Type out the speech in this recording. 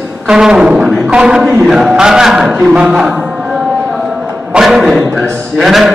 Toromane, Kohadia, Parata, Kimala. Hoite.